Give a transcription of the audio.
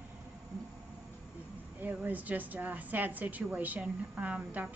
It was just a sad situation. Dr.